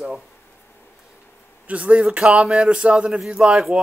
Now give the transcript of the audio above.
So just leave a comment or something if you'd like one.